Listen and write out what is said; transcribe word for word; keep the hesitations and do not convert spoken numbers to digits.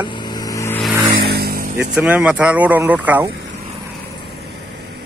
इस समय Mathura road on road खड़ा हूँ।